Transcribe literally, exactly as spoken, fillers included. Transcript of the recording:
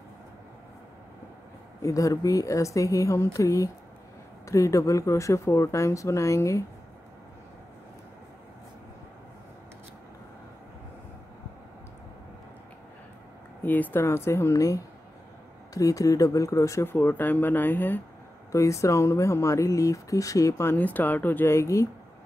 इधर भी ऐसे ही हम three three double crochet four times बनाएंगे। ये इस तरह से हमने three three double crochet four time बनाए हैं। तो इस राउंड में हमारी लीफ की शेप आनी स्टार्ट हो जाएगी।